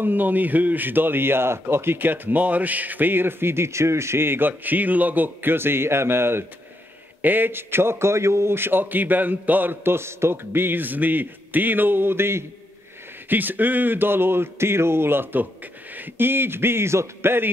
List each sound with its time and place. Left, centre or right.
0.0 s a man's voice: right
13.3 s a man's voice: right